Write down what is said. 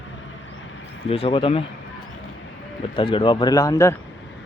જોઈ શકો તમે, બધા જ ગડવા ભરેલા અંદર.